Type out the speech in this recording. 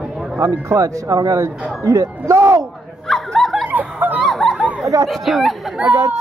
I'm clutch. I don't got to eat it. No! I got two. I got